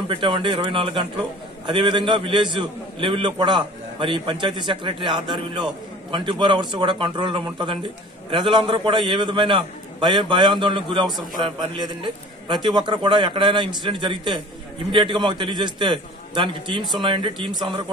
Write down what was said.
పెట్టామండి 24 గంటలు. అదేవిధంగా విలేజ్ లెవెల్లో కూడా మరి పంచాయతీ సెక్రటరీ ఆధ్వర్యంలో 24 అవర్స్ కూడా కంట్రోల్ రూమ్ ఉంటుందండి. ప్రజలందరూ కూడా ఏ విధమైన భయాందోళనకు గురి అవసరం పని లేదండి. ప్రతి ఒక్కరు కూడా ఎక్కడైనా ఇన్సిడెంట్ జరిగితే ఇమీడియట్ గా మాకు తెలియజేస్తే దానికి టీమ్స్ ఉన్నాయండి. టీమ్స్ అందరూ.